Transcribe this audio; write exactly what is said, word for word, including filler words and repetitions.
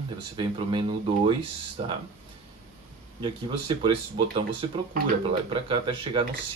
Daí você vem para o menu dois, tá? E aqui você, por esse botão, você procura para lá e para cá até chegar no